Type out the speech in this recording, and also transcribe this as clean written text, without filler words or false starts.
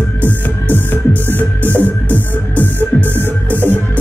(no speech)